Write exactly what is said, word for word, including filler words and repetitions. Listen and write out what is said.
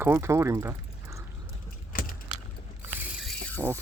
겨울, 겨울입니다. 어,